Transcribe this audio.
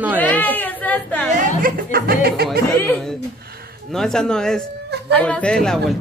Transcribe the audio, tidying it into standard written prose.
No es. ¿Es esta? No, esa no es. No, esa no es. Voltéela, voltéela.